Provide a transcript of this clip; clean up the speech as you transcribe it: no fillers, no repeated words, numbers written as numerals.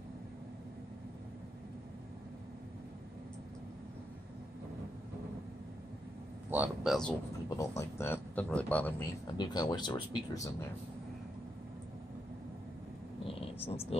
A lot of bezel. People don't like that. Doesn't really bother me. I do kind of wish there were speakers in there. Alright, so let's go.